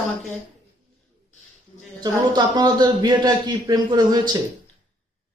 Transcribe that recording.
আমাকে। আচ্ছা, মূলত আপনাদের বিয়েটা কি প্রেম করে হয়েছে?